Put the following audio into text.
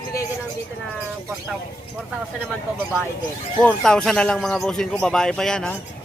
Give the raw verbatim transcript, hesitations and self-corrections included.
Bigay ko lang dito ng four thousand naman po, babae din. four thousand na lang mga bossing ko, babae pa yan ha.